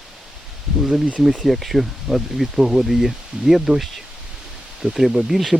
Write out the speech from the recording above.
В зависимості, якщо від погоди є. Є дощ, то треба більше.